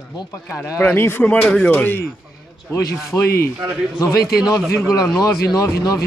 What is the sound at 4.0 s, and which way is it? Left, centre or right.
Speech, left.